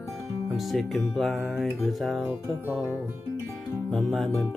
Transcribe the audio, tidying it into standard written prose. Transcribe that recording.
I'm sick and blind with alcohol. My mind went.